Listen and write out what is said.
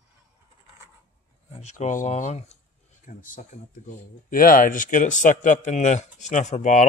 I just go along. Kind of sucking up the gold. Yeah, I just get it sucked up in the snuffer bottle.